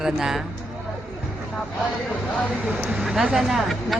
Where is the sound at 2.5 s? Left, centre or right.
Centre.